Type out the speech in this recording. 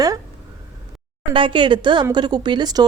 ഉണ്ടാക്കിയെടുത്ത് നമുക്കൊരു കുപ്പിയിൽ സ്റ്റോർ